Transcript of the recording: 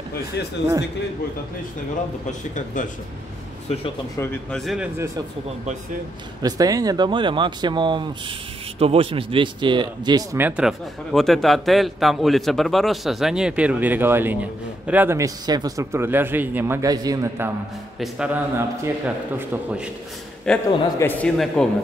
То есть, если застеклить, будет отличная веранда, почти как дача. С учетом, что вид на зелень здесь отсюда, бассейн. Расстояние до моря максимум 180-210 метров. Да, вот это отель, там улица Барбаросса, за ней первая береговая линия. Да. Рядом есть вся инфраструктура для жизни, магазины, там, рестораны, аптека, кто что хочет. Это у нас гостиная комната.